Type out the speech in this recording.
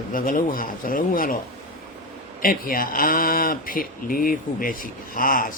စကားလုံးဟာစကားလုံးကတော့အခရာအားဖြစ်၄ခုပဲရှိတယ်ဟာ။